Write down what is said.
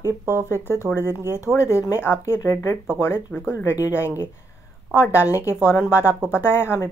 ये परफेक्ट से थोड़े देर में आपके रेड रेड पकौड़े बिल्कुल रेडी हो जाएंगे। और डालने के फ़ौरन बाद आपको पता है हमें।